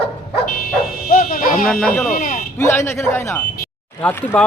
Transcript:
আপনার নাম? তুই আয় না, এখানে আয় না। রাত্রি।